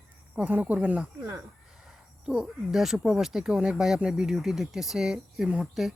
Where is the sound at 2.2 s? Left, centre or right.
Centre.